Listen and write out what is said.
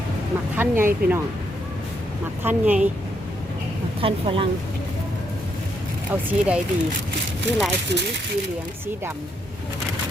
หมากทันใหญ่พี่น้อง หมากทันใหญ่ หมากทันฝรั่ง เอาสีใดดี มีหลายสี มีสีเหลือง สีดำ